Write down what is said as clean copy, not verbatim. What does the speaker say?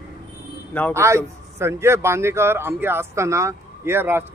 नाव? आयज संजय बांदेकर आमगे आसतना हे.